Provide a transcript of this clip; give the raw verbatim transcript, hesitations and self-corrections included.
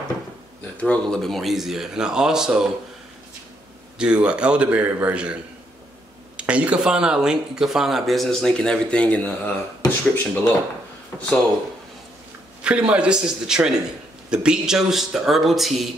the throat a little bit more easier. And I also do an elderberry version. And you can find our link, you can find our business link and everything in the uh, description below. So pretty much this is the trinity. The beet juice, the herbal tea,